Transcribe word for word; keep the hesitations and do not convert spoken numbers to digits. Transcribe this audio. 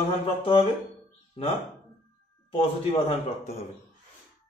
আধান প্রাপ্ত হবে না পজিটিভ আধান প্রাপ্ত হবে।